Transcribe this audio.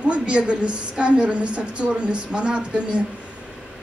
Мы бегали с камерами, с актерами, с манатками.